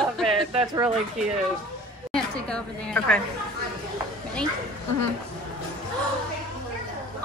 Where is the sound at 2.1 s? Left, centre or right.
Centre.